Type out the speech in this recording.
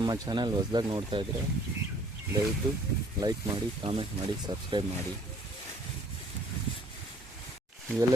ನಮ್ಮ ಚಾನಲ್ ಹೊಸ್ದಾಗಿ ನೋಡ್ತಾ ಇದ್ದರೆ ದಯವಿಟ್ಟು ಲೈಕ್ ಮಾಡಿ, ಕಾಮೆಂಟ್ ಮಾಡಿ, ಸಬ್ಸ್ಕ್ರೈಬ್ ಮಾಡಿ. ಇವೆಲ್ಲ.